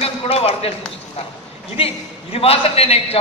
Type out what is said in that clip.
కూడా వరదలు తీసుకున్నారు. ఇది మాత్రం నేను.